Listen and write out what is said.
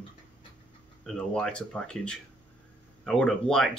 And a lighter package. I would have liked